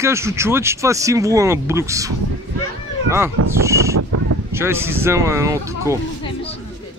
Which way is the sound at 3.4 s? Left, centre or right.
Right.